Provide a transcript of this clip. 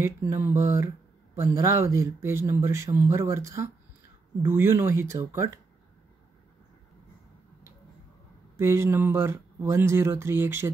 Unit number 15मधील page number 100वरचा do you know ही चौकट. Page number 103, 100.